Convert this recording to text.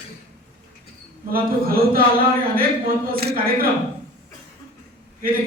मला तो घालवता आला आणि अनेक महत्वाचे कार्यक्रम हे देखील.